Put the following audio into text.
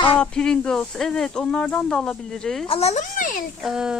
Aa, Pringles. Evet, onlardan da alabiliriz. Alalım mı ilk?